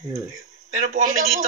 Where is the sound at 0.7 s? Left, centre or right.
Right.